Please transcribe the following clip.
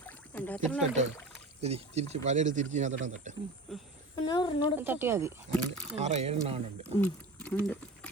ഉണ്ടോ? എത്ര തിരിച്ച് തട്ടെ. തിരിച്ച് വലയെടുത്ത് തിരിച്ച് ഇതിനകത്തോട്ടാ തട്ടെ. തട്ടിയാ മതി. 5, 6, 7 എണ്ണം ഉണ്ട്. ഉണ്ട്.